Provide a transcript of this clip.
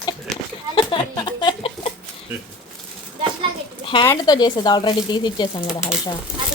హ్యాండ్తో చేసేది ఆల్రెడీ తీసి ఇచ్చేసాం కదా హర్ష.